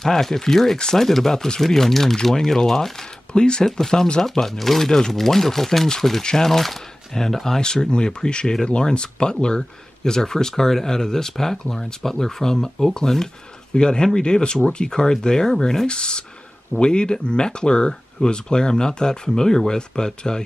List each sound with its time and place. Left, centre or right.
0.0 s speech: centre
3.3 s speech: left